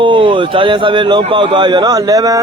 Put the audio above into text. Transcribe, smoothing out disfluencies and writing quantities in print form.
စာရင်စာပြေလုံးပေါက်သွားပြီနော်11။